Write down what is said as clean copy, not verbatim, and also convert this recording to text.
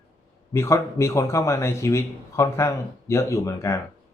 มีคนเข้ามาในชีวิตค่อนข้างเยอะอยู่เหมือนกัน